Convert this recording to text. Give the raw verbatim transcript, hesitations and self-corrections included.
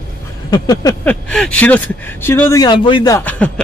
신호등, 신호등이 안 보인다.